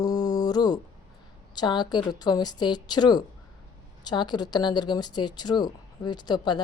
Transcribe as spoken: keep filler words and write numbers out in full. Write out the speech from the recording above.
రు, చాకి రుత్వమిస్తే చ్రు, చాకి రుత్తన దీర్ఘమిస్తే చ్రు. వీటితో పదాలు.